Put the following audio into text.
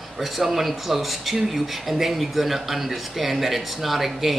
or someone close to you, and then you're going to understand that it's not a game.